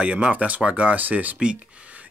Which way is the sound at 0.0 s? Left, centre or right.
Right.